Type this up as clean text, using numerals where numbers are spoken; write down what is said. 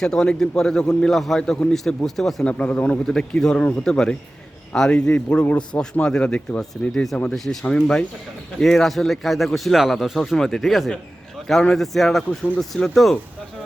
সাথে অনেকদিন পরে যখন মেলা হয় তখন নিশ্চয়ই বুঝতে পারছেন আপনারা যে অনুভূতিটা কী ধরনের হতে পারে। আর এই যে বড় বড় চশমা যেটা দেখতে পাচ্ছেন, এটা হচ্ছে আমাদের সেই শামীম ভাই। এর আসলে কায়দা কৌশলে আলাদা সবসময়তে, ঠিক আছে? কারণ এই যে চেহারাটা খুব সুন্দর ছিল তো।